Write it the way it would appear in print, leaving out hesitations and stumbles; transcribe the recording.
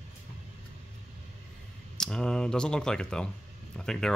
Doesn't look like it, though. I think they're